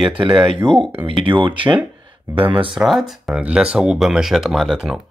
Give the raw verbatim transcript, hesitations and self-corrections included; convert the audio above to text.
የተለያዩ ቪዲዮዎችን በመስራት ለሰው በመሸጥ ማለት ነው።